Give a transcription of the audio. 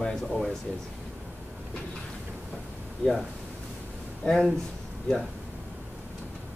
OS is. Yeah. And yeah.